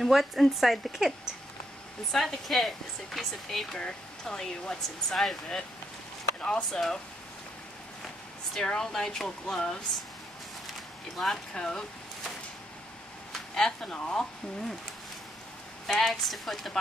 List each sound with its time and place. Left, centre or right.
0.0 s speech: centre
2.1 s speech: centre
3.7 s speech: centre
6.4 s speech: centre
8.5 s speech: centre
10.7 s a sound: centre
11.5 s speech: centre
13.6 s speech: centre
15.9 s speech: centre